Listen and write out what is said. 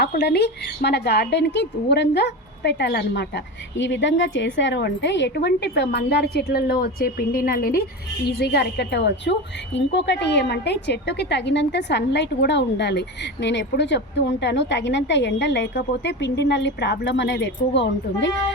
ఆకులని మన గార్డెన్కి దూరంగా పెట్టాలన్నమాట. ఈ విధంగా చేశారు అంటే ఎటువంటి మందార చెట్లలో వచ్చే పిండి నల్లిని ఈజీగా అరికట్టవచ్చు. ఇంకొకటి ఏమంటే చెట్టుకి తగినంత సన్లైట్ కూడా ఉండాలి. నేను ఎప్పుడూ చెప్తూ ఉంటాను, తగినంత ఎండ లేకపోతే పిండి నల్లి ప్రాబ్లం అనేది ఎక్కువగా ఉంటుంది.